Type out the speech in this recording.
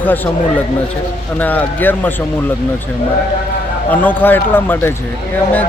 સમૂહ લગ્ન છે અને આ 11મા સમૂહ લગ્ન છે અમારા. અનોખા એટલા માટે છે કે અમે